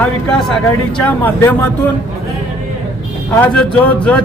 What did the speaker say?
महाविकास आघाडीच्या माध्यमातून आज जो जत.